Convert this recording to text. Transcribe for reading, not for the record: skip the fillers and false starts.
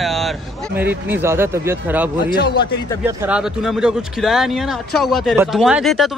यार मेरी इतनी ज्यादा तबीयत खराब हो रही है। अच्छा हुआ तेरी तबीयत खराब है, तूने मुझे कुछ खिलाया नहीं है ना, अच्छा हुआ तेरे साथ। बदुआएं देता।